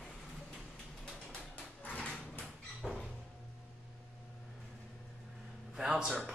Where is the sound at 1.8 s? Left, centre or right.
Left.